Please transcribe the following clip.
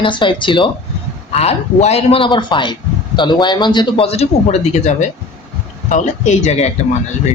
-5 ছিল, আর ওয়াই এর মান আবার 5, তাহলে ওয়াই এর মান যেহেতু পজিটিভ উপরের দিকে যাবে, তাহলে এই জায়গায় একটা মান আসবে।